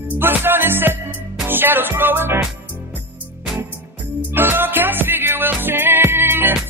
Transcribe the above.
The sun is setting, shadows growing. The long figure will turn.